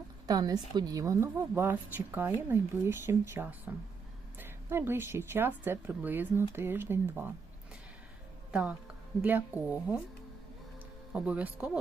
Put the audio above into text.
Та несподіваного вас чекає найближчим часом? Найближчий час — це приблизно тиждень-два. Так, для кого? Обов'язково.